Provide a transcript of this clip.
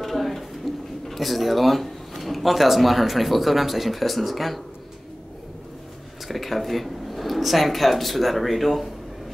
This is the other one. 1,124 kilograms, 18 persons again. Let's get a cab view. Same cab, just without a rear door.